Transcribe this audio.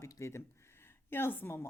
Sabitledim. Yazmamı.